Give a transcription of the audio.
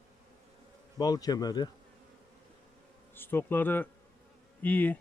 Bal kemeri. Stokları iyi.